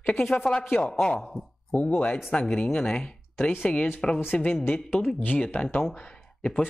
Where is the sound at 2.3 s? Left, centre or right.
Left.